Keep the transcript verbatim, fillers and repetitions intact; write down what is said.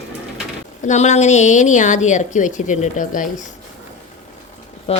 നമ്മളങ്ങനെ ഏണി ആദ്യം ഇറക്കി വെച്ചിട്ടുണ്ട് കേട്ടോ ഗൈസ്. അപ്പോൾ.